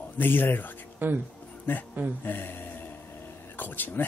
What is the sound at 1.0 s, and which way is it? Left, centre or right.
Speech, right.